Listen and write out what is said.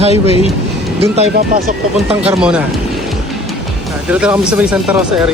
Highway. Doon tayo papasok papuntang Carmona. Dito kami sa may Santa Rosa area.